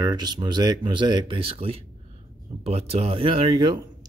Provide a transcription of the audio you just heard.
Just mosaic, mosaic, basically. But yeah, there you go.